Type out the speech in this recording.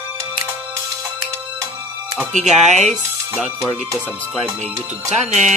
Okay guys, don't forget to subscribe my YouTube channel.